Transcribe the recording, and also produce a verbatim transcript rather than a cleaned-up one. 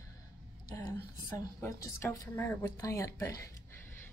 Um, so we'll just go from there with that. But